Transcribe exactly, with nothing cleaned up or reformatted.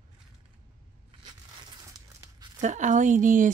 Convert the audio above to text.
The L E D is